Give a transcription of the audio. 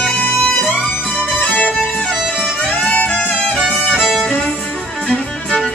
(no speech)